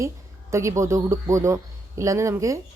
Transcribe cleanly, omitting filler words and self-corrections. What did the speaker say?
ತೆಗಿಬೋದು, ಹುಡುಕ್ಬೋದು. ಇಲ್ಲಾಂದರೆ ನಮಗೆ.